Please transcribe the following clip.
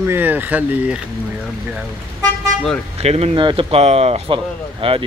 خلي يخدموا يا ربي يعاون. بارك. خير من تبقى حفر هذه.